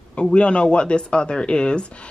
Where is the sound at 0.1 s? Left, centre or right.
Left.